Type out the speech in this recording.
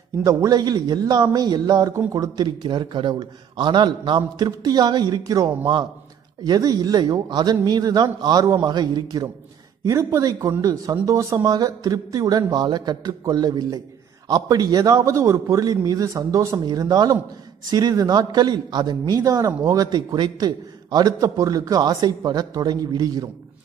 இந்த உலகில் எல்லாமே எல்லாருக்கும் கொடுத்திருக்கிறார் கடவுள். ஆனால் நாம் திருப்தியாக இருக்கிறோமா? எது இல்லையோ அதன் மீதுதான் ஆர்வமாக இருக்கிறோம். இருப்பதை கொண்டு சந்தோஷமாக திருப்தியுடன் வாழ கற்றுக்கொள்ளவில்லை. அப்படி ஏதாவது ஒரு பொருளின் மீது சந்தோஷம் இருந்தாலும் சிறிது நாட்களில் அதன் மீதான மோகத்தை குறைத்து அடுத்த பொருளுக்கு ஆசைப்பட தொடங்கி விடுகிறோம்.